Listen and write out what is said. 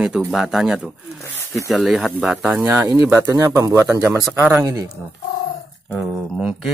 Itu batanya tuh. Kita lihat batanya, ini batunya pembuatan zaman sekarang ini. Oh, mungkin.